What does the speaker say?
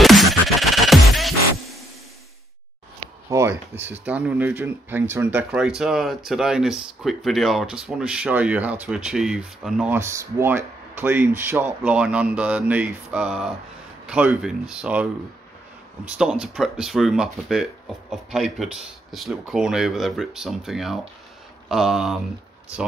Hi, this is Daniel Nugent, painter and decorator. Today in this quick video, I just want to show you how to achieve a nice white, clean, sharp line underneath coving. So I'm starting to prep this room up a bit. I've papered this little corner here where they've ripped something out. So